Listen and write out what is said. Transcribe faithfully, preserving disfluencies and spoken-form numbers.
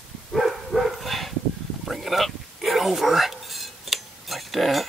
Bring it up and over like that.